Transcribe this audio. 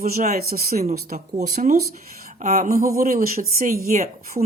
Вважається синус та косинус. Ми говорили, що це є